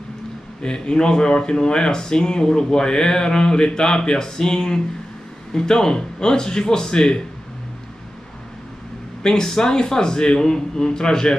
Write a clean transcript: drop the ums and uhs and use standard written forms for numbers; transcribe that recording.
Em Nova York não é assim, Uruguai era, L'Étape é assim. Então, antes de você pensar em fazer um trajeto